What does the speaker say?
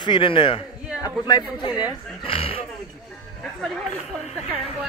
Feet in there. I put my foot in there. Everybody hold his phone, Mr. Karen, go.